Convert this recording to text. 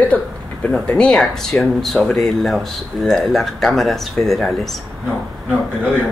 No tenía acción sobre las cámaras federales. No, no, pero digamos.